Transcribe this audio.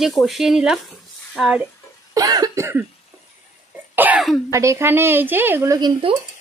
যে কষিয়ে নিলাম। আর এখানে এই যে এগুলো কিন্তু